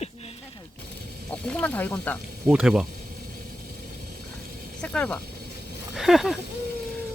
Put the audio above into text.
어, 고구마 다 익었다. 오, 대박. 색깔 봐.